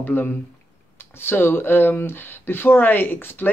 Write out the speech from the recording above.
So before I explain